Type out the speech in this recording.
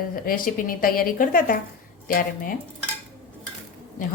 રેસીપીની તૈયારી કરતા હતા ત્યારે મેં.